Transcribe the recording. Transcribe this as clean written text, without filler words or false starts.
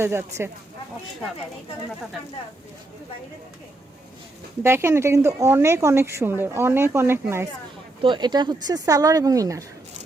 যাচ্ছে। দেখেন, এটা কিন্তু অনেক অনেক সুন্দর, অনেক অনেক নাইস। তো এটা হচ্ছে সালোয়ার এবং ইনার।